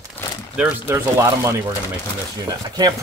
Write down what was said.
There's a lot of money we're going to make in this unit. I can't